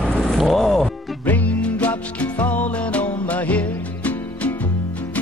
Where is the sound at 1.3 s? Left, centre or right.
Left.